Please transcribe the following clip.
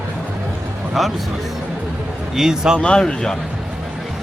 Bakar mısınız? İnsanlarca.